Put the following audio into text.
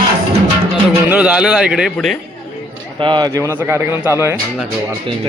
आता गोंधळ झालेला आहे इकडे पुढे. आता जेवणाचा कार्यक्रम चालू आहे.